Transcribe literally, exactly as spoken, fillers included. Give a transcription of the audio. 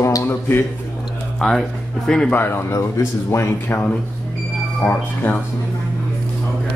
On up here. All right. If anybody don't know, this is Wayne County Arts Council.